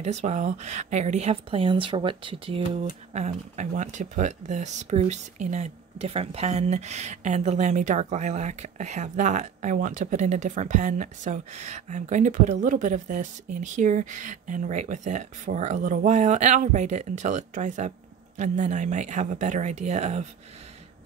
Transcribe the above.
As well. I already have plans for what to do. I want to put the spruce in a different pen, and the Lamy Dark Lilac, I have that I want to put in a different pen. So I'm going to put a little bit of this in here and write with it for a little while, and I'll write it until it dries up, and then I might have a better idea of